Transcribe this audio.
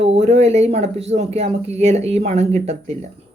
ഓരോ ഇലയും മണപ്പിച്ച് നോക്കിയാൽ നമുക്ക് ഈ മണം കിട്ടത്തില്ല.